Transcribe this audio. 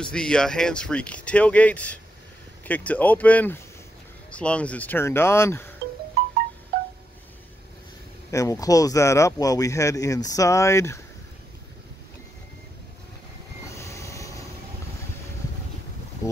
The hands-free tailgate, kick to open, as long as it's turned on. And we'll close that up while we head inside.